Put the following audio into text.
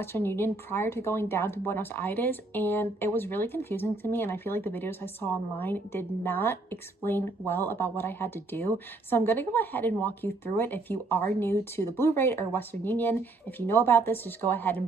Western Union prior to going down to Buenos Aires, and it was really confusing to me, and I feel like the videos I saw online did not explain well about what I had to do. So I'm going to go ahead and walk you through it. If you are new to the Blue Rate or Western Union, if you know about this, just go ahead and